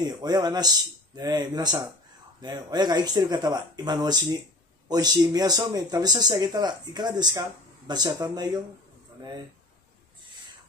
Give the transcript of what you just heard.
親はなし。ね、皆さん、ね、親が生きてる方は今のうちに美味しい宮そうめん食べさせてあげたらいかがですか。罰当たんないよ。ね。